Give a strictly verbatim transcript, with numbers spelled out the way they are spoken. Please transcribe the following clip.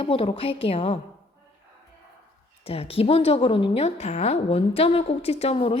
해보도록 할게요. 자, 기본적으로는요, 다 원점을 꼭지점으로.